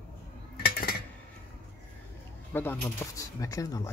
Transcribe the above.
بعد أن نظفت مكان.